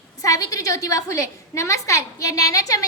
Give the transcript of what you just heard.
सावित्री ज्योतिबा फुले. नमस्कार. या ज्ञानाच्या.